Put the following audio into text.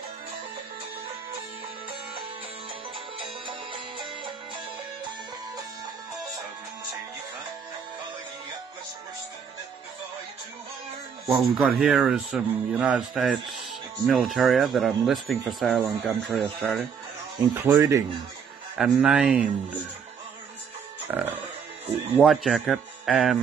What we've got here is some United States militaria that I'm listing for sale on Gumtree Australia, including a named white jacket and